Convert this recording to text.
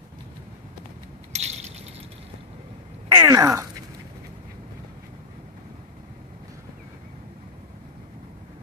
Anna!